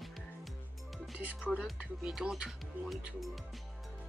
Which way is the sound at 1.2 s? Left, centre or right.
Right.